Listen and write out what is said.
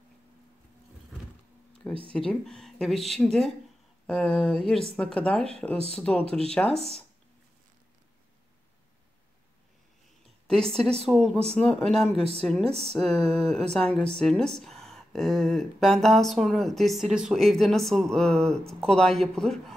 Göstereyim. Evet, şimdi yarısına kadar su dolduracağız. Destile su olmasına önem gösteriniz, özen gösteriniz. Ben daha sonra destile su evde nasıl kolay yapılır